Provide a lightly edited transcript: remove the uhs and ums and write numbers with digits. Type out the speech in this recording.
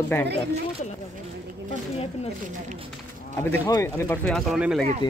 भयंकर। अभी दिखाओ, अभी परसों यहाँ कॉलोनी में लगी थी।